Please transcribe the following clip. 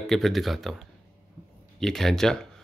के फिर दिखाता हूँ। ये खींचा।